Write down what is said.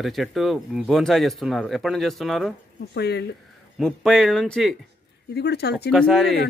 చెట్టు బోన్సాయి చేస్తున్నారు. ఎప్పటి నుంచి చేస్తున్నారు? 30 ఏళ్ళు. 30 ఏళ్ళ నుంచి. ఇది కూడా చాలా ఒక్కసారి.